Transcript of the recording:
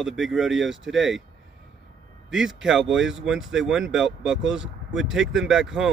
The big rodeos today. These cowboys, once they won belt buckles, would take them back home.